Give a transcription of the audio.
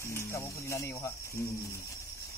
Cup-o khulina ne yoha.